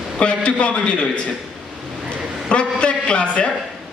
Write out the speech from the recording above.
কয়েকটি কমিটি রয়েছে। প্রত্যেক ক্লাসের।